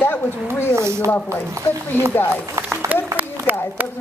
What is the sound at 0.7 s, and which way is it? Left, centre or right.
Speech, right.